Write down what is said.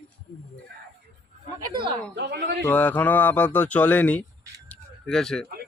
তো এখনও আপাতত চলেনি, ঠিক আছে।